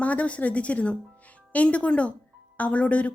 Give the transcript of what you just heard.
മാധവ് ശ്രദ്ധിച്ചിരുന്നു. എന്തുകൊണ്ടോ അവളോട് ഒരു